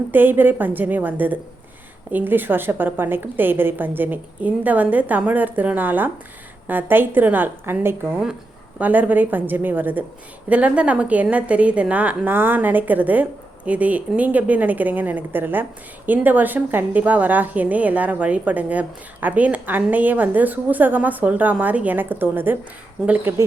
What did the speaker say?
தேய்பிறை பஞ்சமி வந்தது. இங்கிலீஷ் வருஷ பருப்பு அன்னைக்கும் தேய்பிறை பஞ்சமி. இந்த வந்து தமிழர் திருநாளாக தை திருநாள் அன்னைக்கும் வளர்பிறை பஞ்சமி வருது. இதிலேருந்து நமக்கு என்ன தெரியுதுன்னா, நான் நினைக்கிறது இது, நீங்கள் எப்படி நினைக்கிறீங்கன்னு எனக்கு தெரியல. இந்த வருஷம் கண்டிப்பாக வராகி அன்னையை எல்லாரும் வழிபடுங்க அப்படின்னு அன்னையே வந்து சூசகமாக சொல்கிற மாதிரி எனக்கு தோணுது. உங்களுக்கு எப்படி?